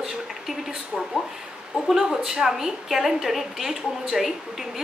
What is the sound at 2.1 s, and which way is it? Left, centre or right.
A woman's voice, centre.